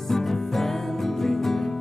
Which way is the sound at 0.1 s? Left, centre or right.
Centre.